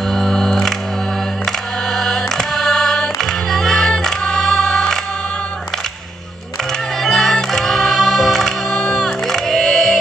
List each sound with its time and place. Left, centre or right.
0.1 s music: centre
2.0 s music: centre
7.0 s music: centre